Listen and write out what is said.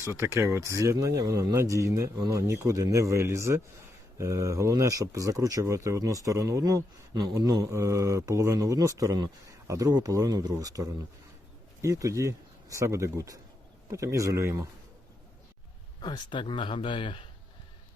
Таке от з'єднання, воно надійне, воно нікуди не вилізе. Головне, щоб закручувати одну сторону одну, ну, одну половину в одну сторону, а другу половину в другу сторону. І тоді все буде good. Потім ізолюємо. Ось так нагадаю.